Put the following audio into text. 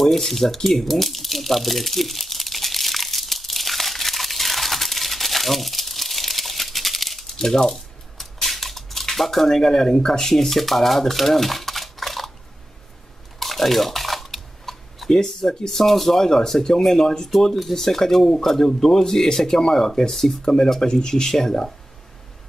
Esses aqui, vamos tentar abrir aqui. Então, legal. Bacana, hein, galera? Em caixinhas separadas, tá vendo? Aí, ó. Esses aqui são anzóis, ó. Esse aqui é o menor de todos. Esse aqui, cadê o 12? Esse aqui é o maior, que assim fica melhor pra gente enxergar.